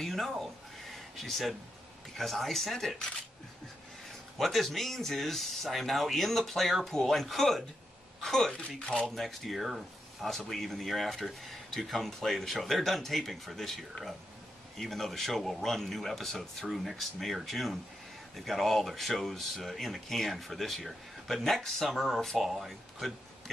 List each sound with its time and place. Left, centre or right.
0.0 s speech: centre
4.4 s speech: centre
9.1 s speech: centre